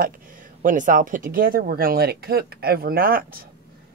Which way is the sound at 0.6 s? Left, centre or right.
Right.